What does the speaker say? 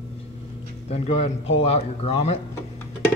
Then go ahead and pull out your grommet.